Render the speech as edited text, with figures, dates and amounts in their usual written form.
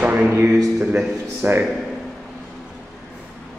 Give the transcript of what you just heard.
Gone and used the lift, so.